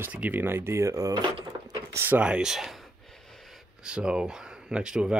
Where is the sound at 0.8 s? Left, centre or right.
Right.